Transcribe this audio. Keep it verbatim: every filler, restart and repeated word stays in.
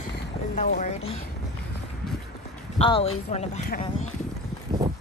Lord. Always running behind.